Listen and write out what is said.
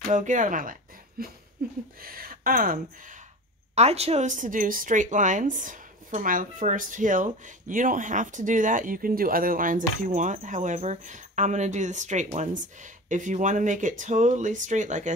Mo, get out of my lap. I chose to do straight lines for my first hill. You don't have to do that. You can do other lines if you want. However, I'm going to do the straight ones. If you want to make it totally straight, like I